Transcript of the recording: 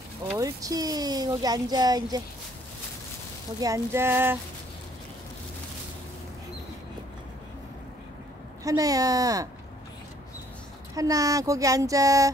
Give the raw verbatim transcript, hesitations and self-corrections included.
옳지. 거기 앉아, 이제. 거기 앉아. 하나야. 하나, 거기 앉아.